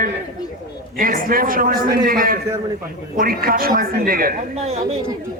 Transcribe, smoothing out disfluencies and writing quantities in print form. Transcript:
X-ray সময় syndicate, পরীক্ষার সময় সিন্ডিকেট।